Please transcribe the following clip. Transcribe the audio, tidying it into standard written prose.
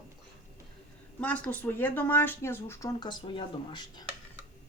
Масло своє домашнє, згущенка своя домашня.